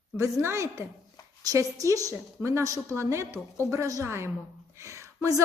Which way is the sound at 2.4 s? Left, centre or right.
Right.